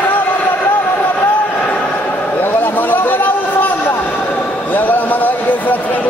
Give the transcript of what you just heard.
Cuidado con las manos, Cuidado con la bufanda. Cuidado con las manos, que se la.